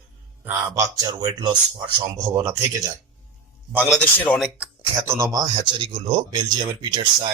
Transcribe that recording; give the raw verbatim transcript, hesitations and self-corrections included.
বাচ্চার weight loss হওয়ার সম্ভাবনা থেকে যায়। বাংলাদেশের অনেক খ্যাতনামা হ্যাচারিগুলো বেলজিয়ামের পিটার।